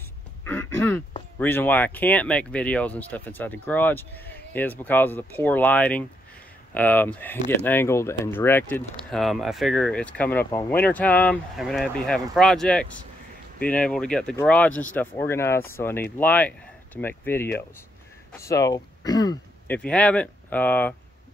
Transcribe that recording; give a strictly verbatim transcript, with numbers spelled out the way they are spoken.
Reason why I can't make videos and stuff inside the garage is because of the poor lighting, um, getting angled and directed. Um, I figure it's coming up on winter time. I'm gonna be having projects, being able to get the garage and stuff organized, so I need light to make videos. So if you haven't, uh,